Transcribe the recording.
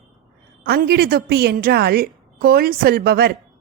அங்கிடுதொப்பி என்றால் கோல் சொல்பவர்.